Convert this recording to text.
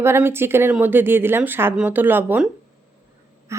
এবার আমি চিকেনের মধ্যে দিয়ে দিলাম স্বাদ মতো লবণ।